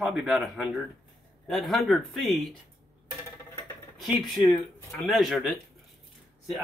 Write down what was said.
Probably about 100. That 100 feet keeps you, I measured it. See,